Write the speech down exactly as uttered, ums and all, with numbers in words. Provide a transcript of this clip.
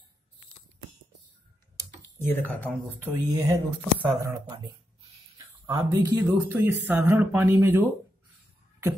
ये दिखाता हूँ दोस्तों, ये है दोस्तों साधारण पानी। आप देखिए दोस्तों, ये साधारण पानी में जो।